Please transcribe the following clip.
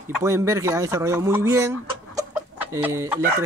Y pueden ver que ha desarrollado muy bien. Le ha